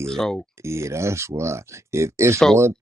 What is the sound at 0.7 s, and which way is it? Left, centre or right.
Speech, right.